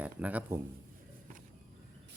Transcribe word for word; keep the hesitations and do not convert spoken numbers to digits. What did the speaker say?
ดนะครับผม